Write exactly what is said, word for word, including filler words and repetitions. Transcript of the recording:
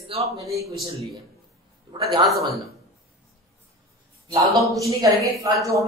सकते हो आप, मैंने इक्वेशन ली है। तो बेटा ध्यान समझना, फिलहाल तो हम कुछ नहीं करेंगे, फिलहाल जो हमें।